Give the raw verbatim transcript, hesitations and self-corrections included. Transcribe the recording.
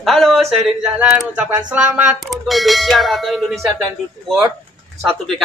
Halo, saya Denny Caknan mengucapkan selamat untuk Indosiar atau Indonesia Dangdut Award satu dekade.